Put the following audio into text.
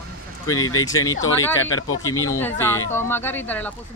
Quindi dei genitori che per pochi minuti. Esatto, magari dare la possibilità.